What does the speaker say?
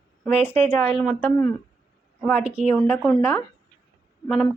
Wastage oil మొత్తం వాటికి ఉండకుండా మనం.